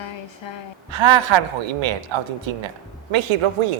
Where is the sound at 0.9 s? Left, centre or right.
Right.